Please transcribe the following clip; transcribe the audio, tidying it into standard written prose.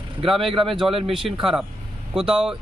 গ্রামে গ্রামে জলের মেশিন খারাপ, কোথাও।